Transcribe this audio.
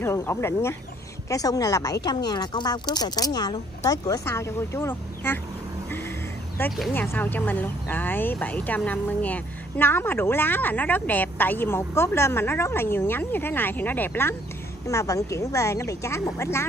Thường ổn định nha. Cây sung này là 700 ngàn là con bao cước về tới nhà luôn, tới cửa sau cho cô chú luôn ha. Tới cửa nhà sau cho mình luôn. Đấy, 750 ngàn. Nó mà đủ lá là nó rất đẹp, tại vì một cốt lên mà nó rất là nhiều nhánh như thế này thì nó đẹp lắm. Nhưng mà vận chuyển về nó bị cháy một ít lá.